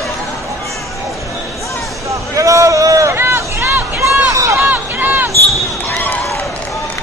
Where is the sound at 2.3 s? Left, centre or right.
Right.